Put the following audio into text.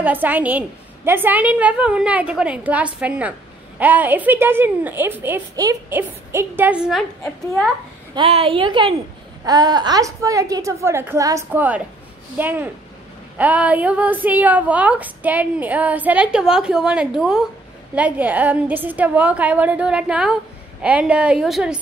Sign in. ދެން ސައިން އިން ވެފަ ހުންނާނެ ތިކުދިން ކްލާސް ފެންނަން. If it does not appear, you can ask for your teacher for the class code. Then you will see your works. Then select the work you wanna do. Like, this is the work I wanna do right now. And you should